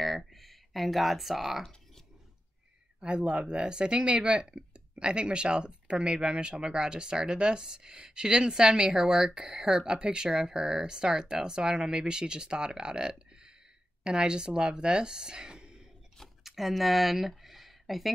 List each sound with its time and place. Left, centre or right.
0.0 s a sound: centre
3.0 s speech: right
9.8 s speech: right
16.4 s speech: centre